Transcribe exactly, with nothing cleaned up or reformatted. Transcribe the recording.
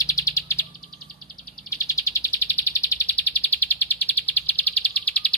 (no speech)